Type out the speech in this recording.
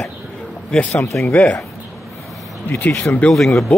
There's something there. You teach them building the